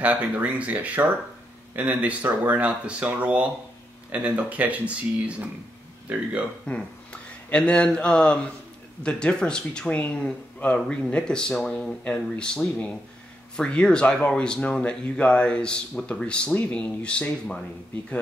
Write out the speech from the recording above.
Happening, the rings get sharp, and then they start wearing out the cylinder wall, and then they'll catch and seize, and there you go. And then the difference between re-Nicasiling and re-sleeving. For years, I've always known that you guys, with the re-sleeving, you save money.